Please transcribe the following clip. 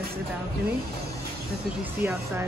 That's the balcony. That's what you see outside.